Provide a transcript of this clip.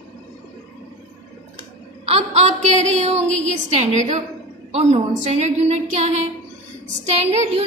अब आप कह रहे होंगे ये स्टैंडर्ड और non standard unit क्या है। स्टैंडर्ड।